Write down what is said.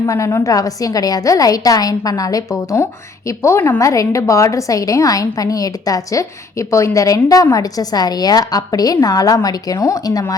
பண்ணணுன்ற அவசியம் கிடையாது, லைட்டாக அயன் பண்ணாலே போதும். இப்போது நம்ம ரெண்டு பார்டர் சைடையும் அயன் பண்ணி எடுத்தாச்சு. இப்போது இந்த ரெண்டாக மடித்த சாரியை அப்படியே நாலாக மடிக்கணும். இந்த மாதிரி.